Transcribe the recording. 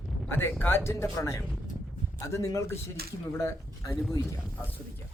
അതെ, കാറ്റിന്റെ പ്രണയം. അത് നിങ്ങൾക്ക് ശരിക്കും ഇവിടെ അനുഭവിക്കാം, ആസ്വദിക്കാം.